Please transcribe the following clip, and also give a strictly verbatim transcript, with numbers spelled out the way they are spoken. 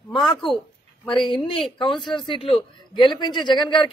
మాకు మరి ఇన్ని కౌన్సిలర్ సీట్లు గెలిపించి జగన్ గారికి.